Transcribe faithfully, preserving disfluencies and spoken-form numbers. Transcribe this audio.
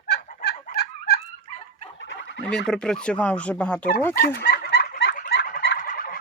Він пропрацював вже багато років.